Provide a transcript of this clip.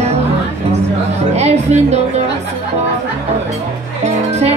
Erfindung.